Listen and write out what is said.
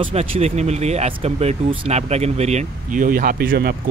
उसमें अच्छी देखने मिल रही है as compare to Snapdragon variant. ये यहाँ पे जो है मैं आपको।